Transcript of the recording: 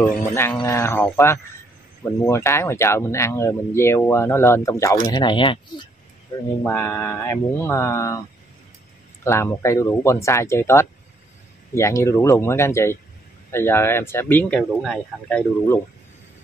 Thường mình ăn hột á, mình mua trái ngoài chợ mình ăn rồi mình gieo nó lên trong chậu như thế này ha. Nhưng mà em muốn làm một cây đu đủ bonsai chơi Tết, dạng như đu đủ lùn á các anh chị. Bây giờ em sẽ biến cây đu đủ này thành cây đu đủ lùn.